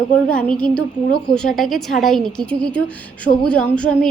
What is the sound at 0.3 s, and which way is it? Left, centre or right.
A woman's voice, centre.